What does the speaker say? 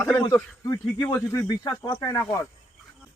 তুই ঠিকই বলছিস, তুই বিশ্বাস কর চাই না কর।